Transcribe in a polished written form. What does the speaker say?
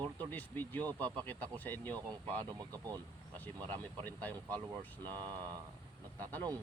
For today's video, papakita ko sa inyo kung paano magkapon kasi marami pa rin tayong followers na nagtatanong.